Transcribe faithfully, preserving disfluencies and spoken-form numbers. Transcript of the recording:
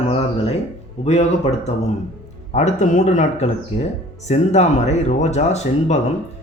மலர்களை உபயோகப்படுத்தவும். அடுத்த மூன்று நாட்களுக்கு செந்தாமரை, ரோஜா, செண்பகம்.